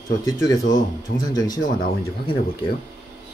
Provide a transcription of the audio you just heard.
저 뒤쪽에서 정상적인 신호가 나오는지 확인해 볼게요.